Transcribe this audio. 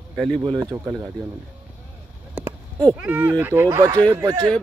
पहली बॉल में चौका लगा दिया उन्होंने। ओह ये तो बचे बचे।